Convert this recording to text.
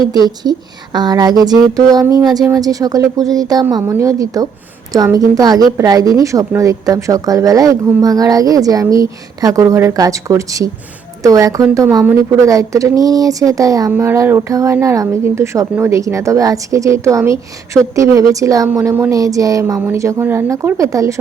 দেখি। আর আগে যেহেতু আমি মাঝে মাঝে সকালে পুজো দিতাম, মামনিও দিত, তো আমি কিন্তু আগে প্রায় দিনই স্বপ্ন দেখতাম সকালবেলায় ঘুম ভাঙার আগে যে আমি ঠাকুর ঘরের কাজ করছি। তো এখন তো মামুনি পুরো দায়িত্বটা নিয়ে নিয়েছে, তাই আমার আর ওঠা হয় না, আর আমি কিন্তু স্বপ্নও দেখি না। তবে আজকে যেহেতু আমি সত্যি ভেবেছিলাম মনে মনে যে মামুনি যখন রান্না করবে তাহলে।